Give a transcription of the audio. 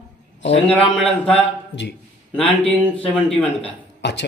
और संग्राम मेडल था जी 1971 का। अच्छा।